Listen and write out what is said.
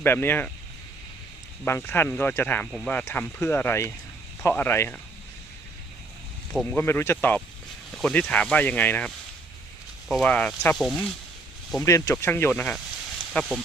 แบบนี้ฮะ บางท่านก็จะถามผมว่าทำเพื่ออะไร เพราะอะไรฮะ ผมก็ไม่รู้จะตอบ คนที่ถามว่ายังไงนะครับ เพราะว่าถ้าผมเรียนจบช่างยนต์นะฮะถ้าผม